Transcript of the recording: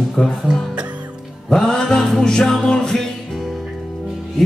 ככה, ואנחנו שם הולכים.